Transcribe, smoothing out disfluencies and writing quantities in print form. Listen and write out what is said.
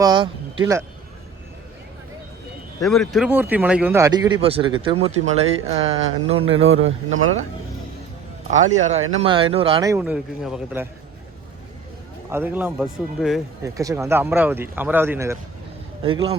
முடியல. அதே மாதிரி திருமூர்த்தி மலைக்கு வந்து அடிக்கடி பஸ் இருக்குது. திருமூர்த்தி மலை, இன்னொரு என்ன மலைனா ஆலியாரா என்ன இன்னொரு அணை ஒன்று இருக்குங்க பக்கத்தில். அதுக்கெல்லாம் பஸ் வந்து எக்கச்சக்கம். வந்து அமராவதி நகர் அதுக்கெல்லாம்.